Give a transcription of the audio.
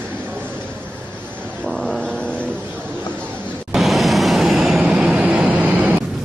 Bye.